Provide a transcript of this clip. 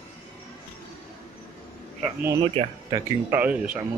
Sakmono cah, daging tok ya sakmono.